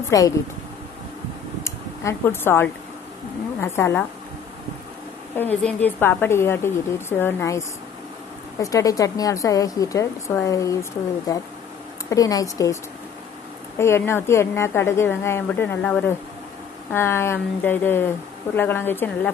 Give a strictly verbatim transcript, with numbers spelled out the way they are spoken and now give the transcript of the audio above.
Fried it and put salt, masala. And using this papad you have to eat it. It's so nice. Yesterday chutney also I heated, so I used to do that. Very nice taste. எண்ணெய் ஊற்றி எண்ணெய், கடுகு, வெங்காயம் போட்டு நல்லா ஒரு இந்த இது உருளைக்கிழங்கு வச்சு நல்லா.